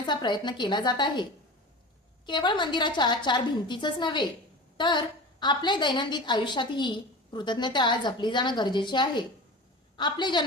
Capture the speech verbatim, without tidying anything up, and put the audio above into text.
प्रयत्न केला जात आहे. केवळ मंदिराच्या चार भिंतीच नव्हे, तर आपल्या दैनंदिन आयुष्यातही कृतज्ञता जपली जाणं गरजेचे आहे. आपले जन्म.